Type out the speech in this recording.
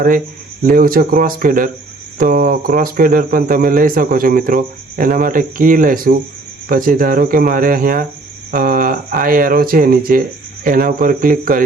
મારે લેવું છે ક્રોસ ફેડર, તો ક્રોસ ફેડર પણ તમે લઈ શકો છો મિત્રો. એના માટે કી લઈશું. પછી ધારો કે મારે અહીંયા આ એરો છે નીચે, એના ઉપર ક્લિક કરી.